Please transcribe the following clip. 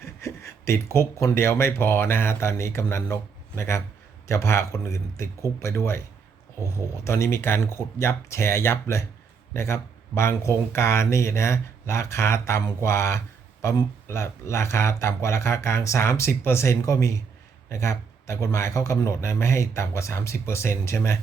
ติดคุกคนเดียวไม่พอนะฮะตอนนี้กำนันนกนะครับ จะพาคนอื่นติดคุกไปด้วย โอ้โห ตอนนี้มีการขุดยับแฉยับเลยนะครับ บางโครงการนี่นะราคาต่ำกว่า ราคาต่ำกว่าราคากลาง 30%ก็มีนะครับ แต่กฎหมายเขากำหนดนะไม่ให้ต่ำกว่า 30%ใช่ไหม